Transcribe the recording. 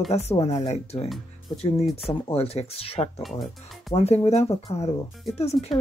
That's the one I like doing, but you need some oil to extract the oil. One thing with avocado, it doesn't care.